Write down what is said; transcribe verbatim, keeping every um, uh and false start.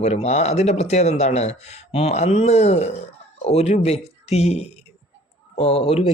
വരും. ആ അതിന്റെ പ്രത്യേകത എന്താണ്? അന്ന് ഒരു വ്യക്തി ഒരു.